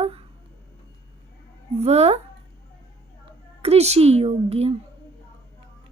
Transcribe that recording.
व कृषि योग्य।